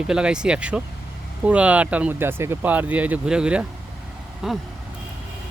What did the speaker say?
লাগাইছি 100, পুরাটার মধ্যে আছে, একে পার দিয়ে এই যে ঘুরে ঘুরে। হ্যাঁ।